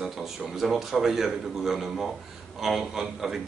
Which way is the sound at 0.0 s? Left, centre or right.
Centre.